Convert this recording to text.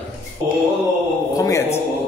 Komm jetzt.